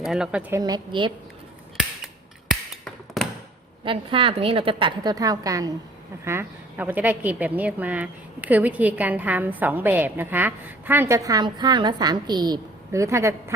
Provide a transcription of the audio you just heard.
แล้วเราก็ใช้แม็กเย็บ ด้านข้างตรงนี้เราจะตัดให้เท่าๆกันนะคะ เราก็จะได้กลีบแบบนี้ออกมานี่คือวิธีการทำสองแบบนะคะ ท่านจะทำข้างละ3กลีบ หรือท่านจะท